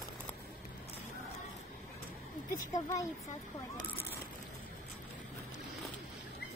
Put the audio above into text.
Уточка боится, отходит.